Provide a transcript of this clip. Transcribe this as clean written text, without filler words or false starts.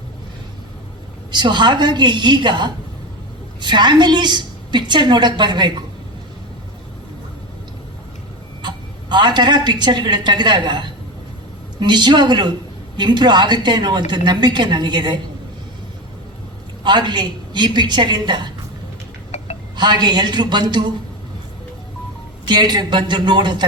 So ಹಾಗಾಗಿ ಈಗ families picture ನೋಡೋಕ್ಕೆ ಬರಬೇಕು. ಆ ಥರ ಪಿಕ್ಚರ್ಗಳು ತೆಗೆದಾಗ ನಿಜವಾಗಲೂ ಇಂಪ್ರೂವ್ ಆಗುತ್ತೆ ಅನ್ನೋ ಒಂದು ನಂಬಿಕೆ ನನಗಿದೆ. ಆಗಲಿ, ಈ ಪಿಕ್ಚರಿಂದ ಹಾಗೆ ಎಲ್ಲರೂ ಬಂದು ಥಿಯೇಟ್ರಿಗೆ ಬಂದು ನೋಡೋ ಥರ.